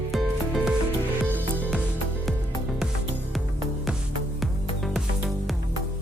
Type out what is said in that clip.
(no speech)